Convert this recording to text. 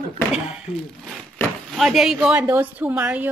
Oh, there you go. And those two Mario.